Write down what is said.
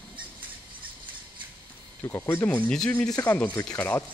というか、これでも20 millisecond の時からあっ